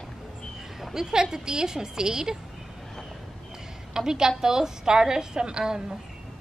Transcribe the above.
We planted these from seed. And we got those starters from